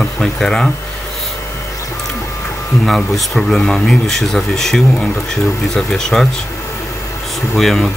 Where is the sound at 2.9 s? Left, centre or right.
Centre.